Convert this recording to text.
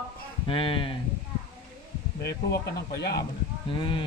เออ แม่ปลวกกับนางพญามัน อืม